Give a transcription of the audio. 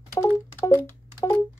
(no speech)